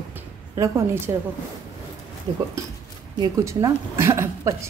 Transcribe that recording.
रखो, नीचे रखो। देखो, ये कुछ ना 25।